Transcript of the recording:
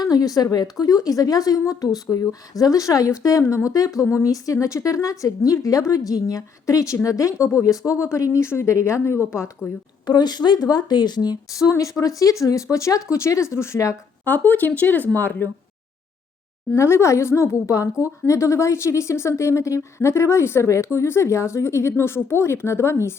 Серветкою і зав'язую мотузкою. Залишаю в темному теплому місці на 14 днів для бродіння. Тричі на день обов'язково перемішую дерев'яною лопаткою. Пройшли 2 тижні. Суміш проціджую спочатку через друшляк, а потім через марлю. Наливаю знову в банку, не доливаючи 8 см, накриваю серветкою, зав'язую і відношу в погріб на 2 місяці.